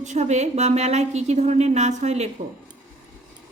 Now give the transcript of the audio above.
উৎসবে বা মেলায় কী কী ধরনের নাচ হয় লেখো।